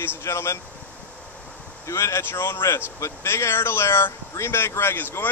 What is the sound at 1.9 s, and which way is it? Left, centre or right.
A man's voice, left.